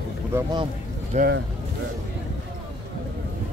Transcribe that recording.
По домам. Да.